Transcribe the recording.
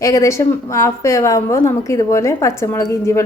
ഏകദേശം ഹാഫ് വേവാകുമ്പോൾ നമുക്ക് ഇതുപോലെ പച്ചമുളക്, ഇഞ്ചി.